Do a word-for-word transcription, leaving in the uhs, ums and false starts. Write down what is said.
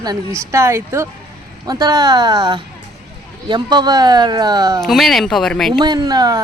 ನನಗೆ ಇಷ್ಟ ಆಯಿತು. ಒಂಥರ empower women empowerment. Women.